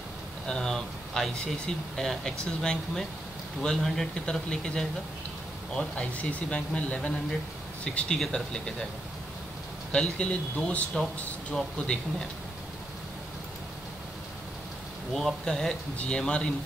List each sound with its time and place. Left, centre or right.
0.5 s speech: centre
9.9 s speech: centre
15.1 s speech: centre